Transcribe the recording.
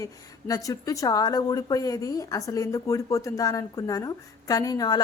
నా చుట్టూ చాలా ఊడిపోయేది, అసలు ఎందుకు ఊడిపోతుందా అని అనుకున్నాను. కానీ నేను అలా.